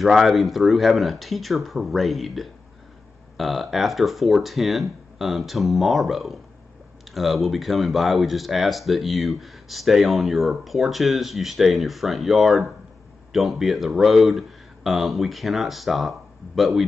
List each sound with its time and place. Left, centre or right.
0.0 s speech: centre